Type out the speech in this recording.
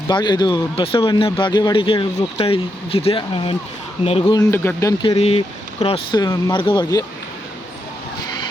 ಇದು ಬಸವನ ಬಾಗೇವಾಡಿಗೆ ಹೋಗ್ತಾ ಇದೆ, ನರಗುಂದ್ ಗದ್ದನಕೇರಿ ಕ್ರಾಸ್ ಮಾರ್ಗವಾಗಿ.